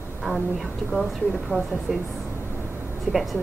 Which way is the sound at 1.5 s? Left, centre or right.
Right.